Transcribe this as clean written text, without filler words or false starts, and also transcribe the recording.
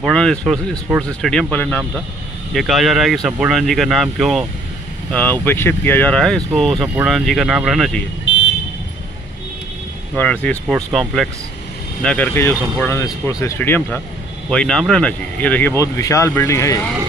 Sampurnanand sports stadium पहले नाम था। ये कहा जा रहा है कि सम्पूर्णानंद जी का नाम क्यों उपेक्षित किया जा रहा है, इसको सम्पूर्णानंद जी का नाम रहना चाहिए। वाराणसी स्पोर्ट्स कॉम्प्लेक्स न करके जो सम्पूर्णानंद स्पोर्ट्स स्टेडियम था वही नाम रहना चाहिए। ये देखिए बहुत विशाल बिल्डिंग है ये।